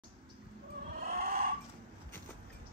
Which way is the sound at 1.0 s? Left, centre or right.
Right.